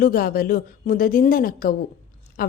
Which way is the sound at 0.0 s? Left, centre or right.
Left.